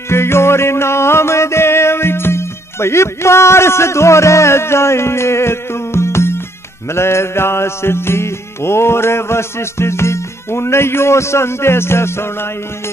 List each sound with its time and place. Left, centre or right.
0.1 s music: left